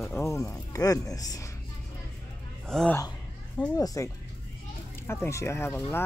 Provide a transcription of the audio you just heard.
Oh my goodness. Well, we'll see. I think she'll have a lot.